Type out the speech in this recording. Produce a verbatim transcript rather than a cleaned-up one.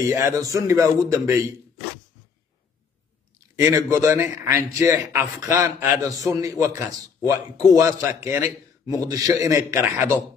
Aadan Sunni baa ugu dambeeyey. Ina Godane, Canjeex, Afqaan, Aadan Sunni, wakaas waa kuwaasaa keenay Muqdisho inay qarxado.